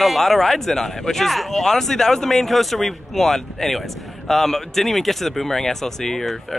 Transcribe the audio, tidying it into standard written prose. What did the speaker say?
A lot of rides in on it, which is honestly, that was the main coaster we won anyways. Didn't even get to the Boomerang SLC or